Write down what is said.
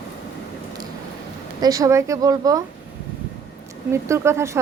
তাই সবাইকে বলবো, মৃত্যুর কথা।